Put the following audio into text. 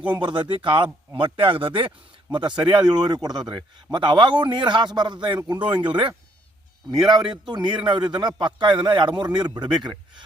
ಬರ್ತೈತಿ, ಕಾಳು ಮೊಟ್ಟೆ ಆಗ್ತೈತಿ ಮತ್ತು ಸರಿಯಾದ ಇಳುವರಿ ಕೊಡ್ತೈತಿ ರೀ. ಮತ್ತು ಅವಾಗೂ ನೀರು ಹಾಸ್ಬಾರ್ದೈತೆ ಏನು ಕೊಂಡು ಹೋಗಂಗಿಲ್ಲ ರೀ. ನೀರಾವರಿ ಇತ್ತು, ನೀರಿನವರಿ ಇದನ್ನ ಪಕ್ಕ ಇದನ್ನ 2-3 ನೀರು ಬಿಡ್ಬೇಕ್ರಿ.